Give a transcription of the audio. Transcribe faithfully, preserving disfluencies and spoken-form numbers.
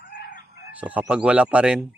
So kapag wala pa rin,